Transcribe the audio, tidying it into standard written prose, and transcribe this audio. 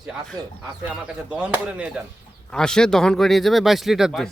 আসে আসে আমার কাছে দহন করে নিয়ে যান। আসে দহন করে নিয়ে যাবে 22 লিটার দুধ।